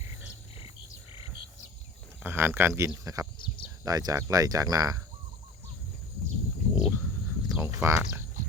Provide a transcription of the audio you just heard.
อาหารการกินนะครับ ได้จากไร่จากนา โอ้ ท้องฟ้า